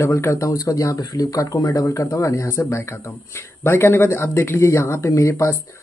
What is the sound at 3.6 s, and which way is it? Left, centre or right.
Speech, left.